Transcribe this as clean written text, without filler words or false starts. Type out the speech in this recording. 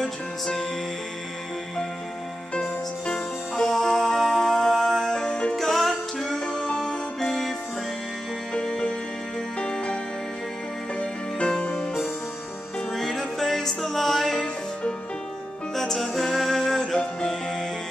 Emergencies. I've got to be free. Free to face the life that's ahead of me.